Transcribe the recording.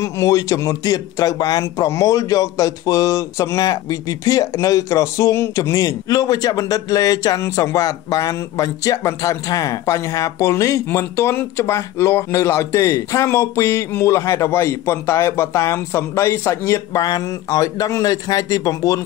មួយចំនួនទៀតត្រូវបានប្រមូលយកទៅធ្វើសំណាកវិភាគនៅក្រសួងជំនាញ។ លោកវេជ្ជបណ្ឌិតលេច័ន្ទសង្វាតបានបញ្ជាក់បន្ថែមថា បញ្ហាពុលនេះមិនទាន់ច្បាស់លាស់នៅឡើយទេថាមកពីមូលហេតុអ្វី ប៉ុន្តែបើតាមសម្ដីសាច់ញាតិបានឲ្យដឹងនៅថ្ងៃទី9។